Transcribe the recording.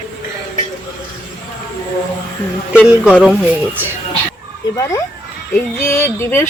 তেল গরম হয়ে গেছে। এবারে এই যে ডিমের